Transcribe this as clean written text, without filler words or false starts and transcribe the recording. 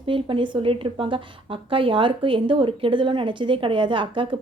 Feel பண்ணி சொல்லிட்டு இருப்பாங்க. அக்கா யாருக்கும் எந்த ஒரு கெடுதலும் நினச்சதே கிடையாது. அக்காவுக்கு.